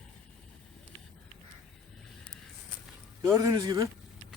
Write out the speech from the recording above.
Gördüğünüz gibi.